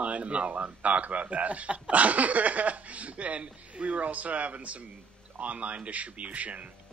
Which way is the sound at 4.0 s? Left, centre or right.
Right.